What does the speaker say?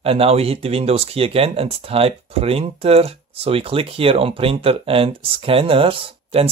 And now we hit the Windows key again and type printer. So we click here on printer and scanners. Then